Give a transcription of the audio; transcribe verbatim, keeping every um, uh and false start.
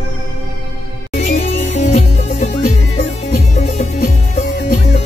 (no speech)